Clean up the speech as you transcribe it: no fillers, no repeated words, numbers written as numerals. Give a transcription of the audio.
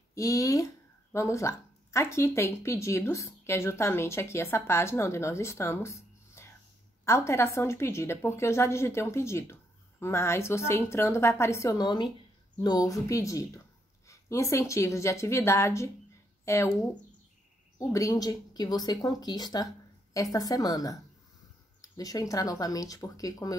E vamos lá. Aqui tem pedidos, que é justamente aqui essa página onde nós estamos. Alteração de pedido, é porque eu já digitei um pedido, mas você entrando vai aparecer o nome novo pedido. Incentivos de atividade é o brinde que você conquista esta semana. Deixa eu entrar novamente, porque como eu